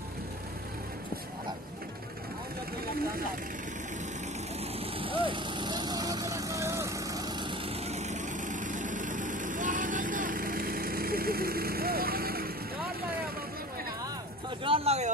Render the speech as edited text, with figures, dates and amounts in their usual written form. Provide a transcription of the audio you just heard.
डर लगे।